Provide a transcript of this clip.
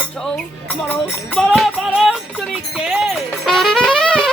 চৌ, বলো বলো বলো, তুমি কে?